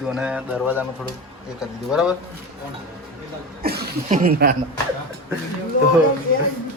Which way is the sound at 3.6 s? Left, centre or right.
Right.